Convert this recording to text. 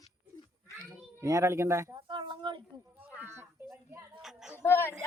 ഇനി ആരാ കളിക്കണ്ടേ? കള്ളം കളിക്കും.